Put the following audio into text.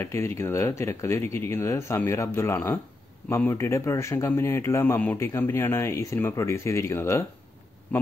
ചെയ്തിരിക്കുന്നത്. തിരക്കഥ ഒരുക്കിയിരിക്കുന്നത് സമീർ അബ്ദുള്ളാണ്. മമ്മൂട്ടിയുടെ പ്രൊഡക്ഷൻ കമ്പനിയായിട്ടുള്ള മമ്മൂട്ടി കമ്പനിയാണ് ഈ സിനിമ പ്രൊഡ്യൂസ് ചെയ്തിരിക്കുന്നത്.